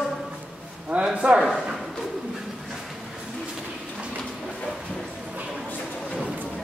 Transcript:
I'm sorry.